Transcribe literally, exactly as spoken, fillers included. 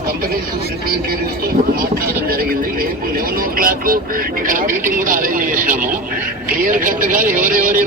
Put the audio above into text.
Companies representatives తో మాట్లాడడం జరిగింది. రేపు లెవెన్ ఓ క్లాక్ ఇక్కడ మీటింగ్ కూడా అరేంజ్ చేసినాము. క్లియర్ కట్ గా ఎవరెవరి.